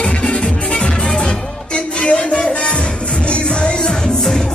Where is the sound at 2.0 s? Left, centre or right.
Left.